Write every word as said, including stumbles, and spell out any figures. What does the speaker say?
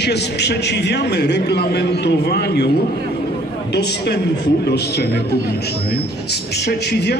Się sprzeciwiamy reglamentowaniu dostępu do sceny publicznej. Sprzeciwiamy.